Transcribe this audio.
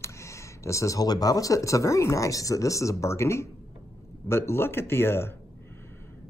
This says Holy Bible. It's a very nice, this is a burgundy, but look at the